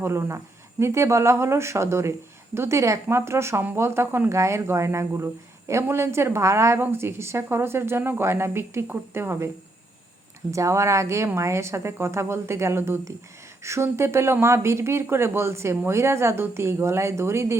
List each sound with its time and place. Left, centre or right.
0.0 s speech: right
10.5 s speech: right